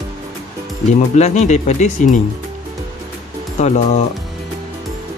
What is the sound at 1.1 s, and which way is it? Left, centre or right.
Speech, left.